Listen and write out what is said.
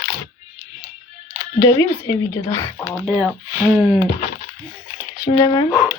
Döveyim mi seni videoda? Abi. Şimdi hemen.